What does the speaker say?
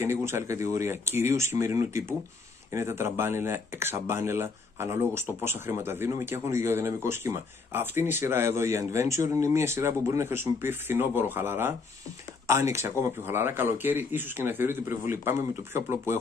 Ανήκουν σε άλλη κατηγορία, κυρίως χειμερινού τύπου. Είναι τετραμπάνελα, εξαμπάνελα, αναλόγως το πόσα χρήματα δίνουμε και έχουν γεωδυναμικό σχήμα. Αυτή είναι η σειρά εδώ, η Adventure, είναι μια σειρά που μπορεί να χρησιμοποιεί φθινόπωρο χαλαρά, άνοιξη ακόμα πιο χαλαρά, καλοκαίρι ίσως και να θεωρείται υπερβολή. Πάμε με το πιο απλό που έχουμε.